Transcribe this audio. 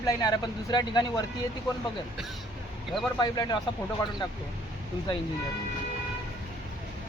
Pipeline अरे, पण दुसऱ्या ठिकाणी वरती येते, कोण बघेल? बरोबर, पाईपलाईन असा फोटो काढून टाकतो तुमचा इंजिनियर.